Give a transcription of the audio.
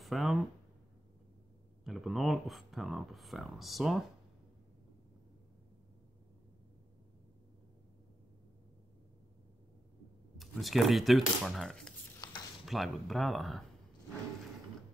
5. Eller på 0 och pennan på 5. Så. Nu ska jag rita ut det på den här plywoodbrädan här.